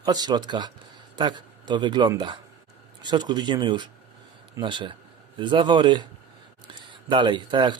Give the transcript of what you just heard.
Od środka tak to wygląda. W środku widzimy już nasze zawory. Dalej, tak jak